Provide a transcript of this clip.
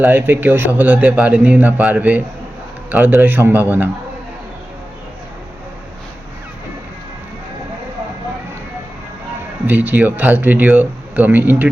লাইফে কেউ সফল হতে পারেনি, না পারবে, কারোর দ্বারা সম্ভব না। Video first video তো আমি।